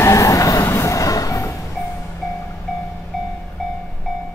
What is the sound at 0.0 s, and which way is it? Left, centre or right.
Train, left.